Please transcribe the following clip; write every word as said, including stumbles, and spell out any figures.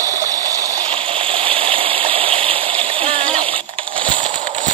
Uh, no.